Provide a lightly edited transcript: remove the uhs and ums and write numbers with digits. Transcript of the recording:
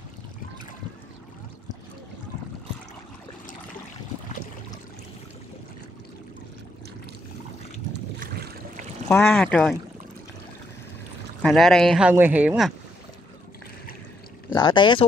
Quá trời. Mà ra đây hơi nguy hiểm à. Lỡ té xuống.